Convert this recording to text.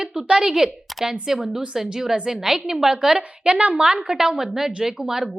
तुतारी घेत त्यांचे बंधू संजीवराजे नाईक निंबाळकर यांना मान खटावमधनं जयकुमार.